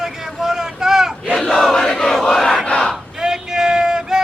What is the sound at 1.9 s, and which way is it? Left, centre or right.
Crowd, centre.